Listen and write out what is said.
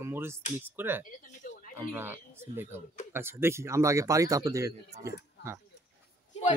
মরিচ মিক্স করে আমরা ছিলে খাবো। আচ্ছা দেখি আমরা আগে পারি, তারপর দেখি। হ্যাঁ।